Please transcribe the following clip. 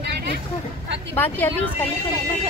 लिखो, बाकी अभी इसका लिखो।